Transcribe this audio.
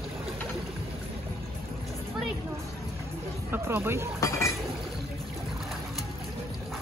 Прыгну. Попробуй.